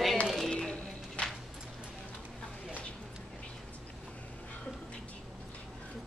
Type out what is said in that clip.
Thank you.